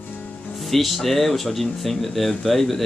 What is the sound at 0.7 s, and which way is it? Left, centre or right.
Speech, centre.